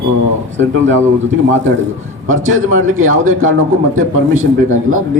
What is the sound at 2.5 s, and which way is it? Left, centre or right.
A man's voice, right.